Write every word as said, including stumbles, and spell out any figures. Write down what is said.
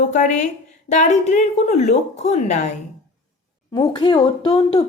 প্রকারে দারিদ্র্যের কোনো লক্ষণ নাই। মুখে অত্যন্ত।